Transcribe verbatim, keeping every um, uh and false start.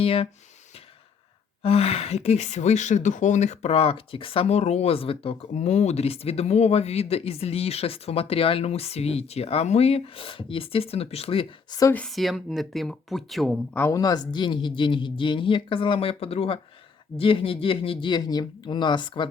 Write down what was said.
ах, якихось вищих духовних практик, саморозвиток, мудрість, відмова від излишеств в матеріальному світі. А ми, естественно, пішли зовсім не тим путем. А у нас деньги, деньги, деньги, як казала моя подруга. Деньги, деньги, деньги. У нас.